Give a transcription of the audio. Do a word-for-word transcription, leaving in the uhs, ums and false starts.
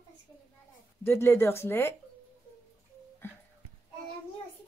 Dudley Dursley. Elle a mis aussi.